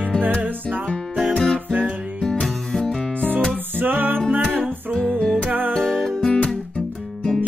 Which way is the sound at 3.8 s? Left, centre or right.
Right.